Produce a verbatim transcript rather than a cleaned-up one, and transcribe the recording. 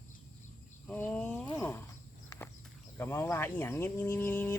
โอ้ ก็มาว่าอีหยังเงียบเงียบเงียบเงียบ.